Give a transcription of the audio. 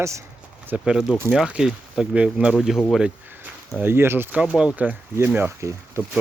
Це передок м'який, так би в народі говорять. Є жорстка балка, є м'який. Тобто